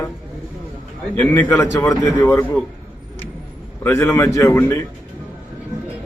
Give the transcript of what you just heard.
ఎన్నికల చివరి తేదీ వరకు ప్రజల మధ్య ఉండి.